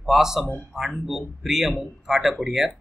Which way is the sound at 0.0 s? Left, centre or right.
Centre.